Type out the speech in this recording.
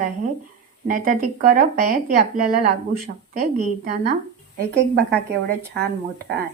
आहे, नाहीतर ती करप आहे ती आपल्याला लागू शकते गिळताना. एक एक बघा केवढं छान मोठं आहे.